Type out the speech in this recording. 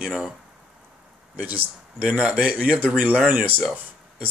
You know, they're not, you have to relearn yourself.